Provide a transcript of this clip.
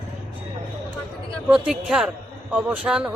প্রতীক্ষার অবসান।